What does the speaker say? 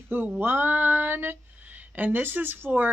Who won? And this is for